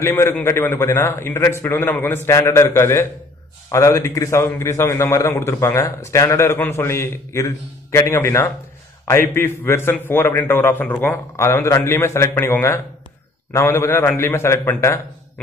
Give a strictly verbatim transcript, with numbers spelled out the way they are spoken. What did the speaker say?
ரெண்டுலையுமே இருக்குங்காட்டி வந்து பார்த்தீங்கன்னா internet speed வந்து நமக்கு வந்து ஸ்டாண்டர்டாக இருக்காது. அதாவது டிக்ரீஸ் ஆகும், இன்க்ரீஸ் ஆகும், இந்த மாதிரி தான் கொடுத்துருப்பாங்க. ஸ்டாண்டர்டாக இருக்கும்னு சொல்லி இரு கேட்டிங்க அப்படின்னா IP version four அப்படின்ற ஒரு ஆப்ஷன் இருக்கும். அதை வந்து ரெண்டுலையுமே செலக்ட் பண்ணிக்கோங்க. நான் வந்து பார்த்தீங்கன்னா ரெண்டுலையுமே செலக்ட் பண்ணிட்டேன்.